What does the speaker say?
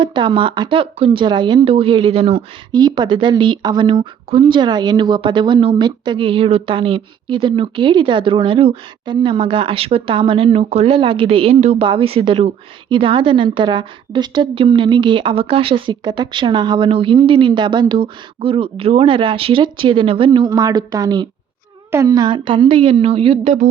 ಅಶ್ವತ್ಥಾಮ ಅಥ ಕುಂಜರ ಎಂದು ಹೇಳಿದನು. ಈ ಪದದಲ್ಲಿ ಅವನು ಕುಂಜರ ಎನ್ನುವ ಪದವನ್ನು ಮೆತ್ತಗೆ ಹೇಳುತ್ತಾನೆ. ಇದನ್ನು ಕೇಳಿದ ದ್ರೋಣರು ತನ್ನ ಮಗ ಅಶ್ವತ್ಥಾಮನನ್ನು ಕೊಲ್ಲಲಾಗಿದೆ ಎಂದು ಭಾವಿಸಿದರು. ಇದಾದ ನಂತರ ಧೃಷ್ಟದ್ಯುಮ್ನನಿಗೆ ಅವಕಾಶ ಸಿಕ್ಕ ತಕ್ಷಣ ಅವನು ಹಿಂದಿನಿಂದ ಬಂದು ಗುರು ದ್ರೋಣರ ಶಿರಚ್ಛೇದನವನ್ನು ಮಾಡುತ್ತಾನೆ. ತನ್ನ ತಂದೆಯನ್ನು ಯುದ್ಧ.